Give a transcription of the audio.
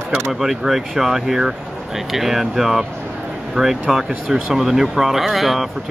Got my buddy Greg Shaw here. Thank you. And Greg, talk us through some of the new products for